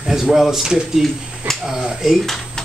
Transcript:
As well as 58.